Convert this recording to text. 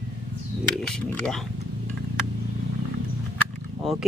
Wih, ini dia. Oke.